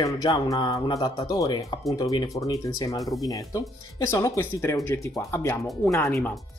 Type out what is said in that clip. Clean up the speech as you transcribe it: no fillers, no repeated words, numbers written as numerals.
C'è già un adattatore appunto che viene fornito insieme al rubinetto e sono questi tre oggetti qua. Abbiamo un'anima.